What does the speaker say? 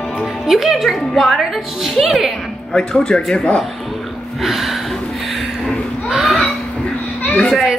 You can't drink water, that's cheating. I told you I gave up. You guys,